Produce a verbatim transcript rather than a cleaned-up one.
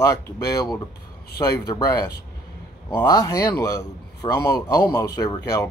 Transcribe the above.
Like to be able to save their brass. Well, I hand load for almost, almost every caliber.